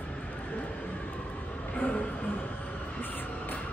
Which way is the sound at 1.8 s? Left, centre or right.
Left.